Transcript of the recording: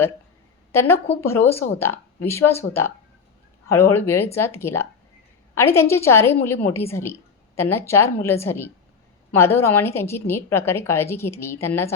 त्यांना खूप भरवसा होता, विश्वास होता. हळूहळू वेळ जात गेला आणि त्यांची चारही मुली मोठी झाली. त्यांना चार मुलं झाली. माधवरावांनी त्यांची नीट प्रकारे काळजी घेतली. त्यांना.